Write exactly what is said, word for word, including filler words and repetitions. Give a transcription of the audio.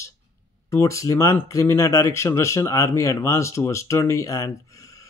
Towards Liman Kreminna direction, Russian army advanced towards Terny and